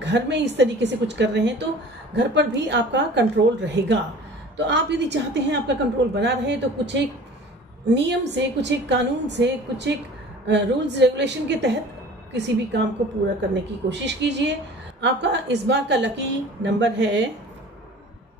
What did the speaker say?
घर में इस तरीके से कुछ कर रहे हैं तो घर पर भी आपका कंट्रोल रहेगा। तो आप यदि चाहते हैं आपका कंट्रोल बना रहे तो कुछ एक नियम से, कुछ एक कानून से, कुछ एक रूल्स रेगुलेशन के तहत किसी भी काम को पूरा करने की कोशिश कीजिए। आपका इस बार का लकी नंबर है।